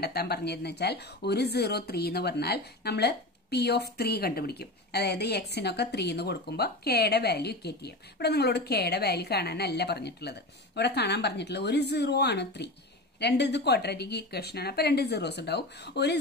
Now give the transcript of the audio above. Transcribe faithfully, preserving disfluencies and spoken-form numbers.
കണ്ടെത്താൻ പറഞ്ഞതെന്ന് വെച്ചാൽ ഒരു സീറോ ത്രീ എന്ന് പറഞ്ഞാൽ നമ്മൾ P of three കണ്ടുപിടിക്കും. അതായത് എക്സിനൊക്കെ ത്രീ എന്ന് കൊടുക്കുമ്പോൾ കെയുടെ വാല്യൂ ഇക്വേറ്റ് ചെയ്യും. ഇവിടെ നിങ്ങളോട് കെയുടെ വാല്യൂ കാണാനല്ല പറഞ്ഞിട്ടുള്ളത്. ഇവിടെ കാണാൻ പറഞ്ഞിട്ടുള്ളത് ഒരു സീറോ ആണ് ത്രീ, രണ്ട് ഇത് ക്വാഡ്രാറ്റിക് ഇക്വേഷൻ ആണ്. അപ്പൊ രണ്ട് സീറോസ് ഉണ്ടാവും. ഒരു.